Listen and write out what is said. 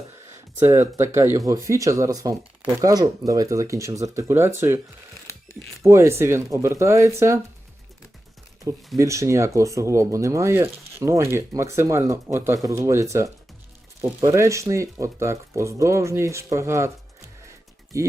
Це така його фіча, зараз вам покажу. Давайте закінчимо з артикуляцією. В поясі він обертається. Тут більше ніякого суглобу немає. Ноги максимально отак розводяться в поперечний, отак в поздовжній шпагат. І